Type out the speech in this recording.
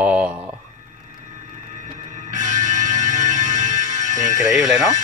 Increíble, ¿no?